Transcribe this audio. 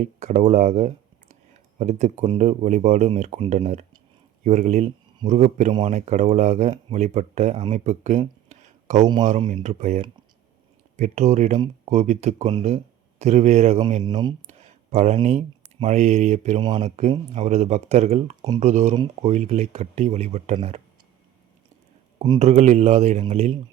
கடவுளாக வரித்துக்கொண்டு வழிபாடு மேற்கொண்டனர். இவர்களில் முருகப்பெருமானை கடவுளாக வழிபட்ட அமைப்புக்கு கௌமாரம் என்று பெயர். பெற்றோரிடம் கோபித்து கொண்டு திருவேரகம் என்னும் பழனி மலையேறிய பெருமானுக்கு அவரது பக்தர்கள் குன்றுதோறும் கோயில்களை கட்டி வழிபட்டனர். குன்றுகள் இல்லாத இடங்களில்.